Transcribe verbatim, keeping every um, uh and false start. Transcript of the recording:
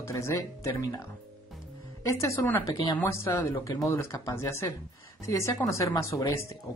tres D terminado. Esta es solo una pequeña muestra de lo que el módulo es capaz de hacer. Si desea conocer más sobre este o